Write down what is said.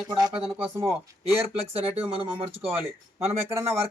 కూడా ఆపేదాని కోసము ear plugs అనేటివి మనం అమర్చుకోవాలి. మనం ఎక్కడన్నా వర్క్.